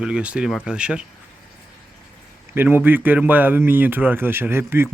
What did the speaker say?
Şöyle göstereyim arkadaşlar. Benim o büyüklerim bayağı bir minyatür arkadaşlar. Hep büyük.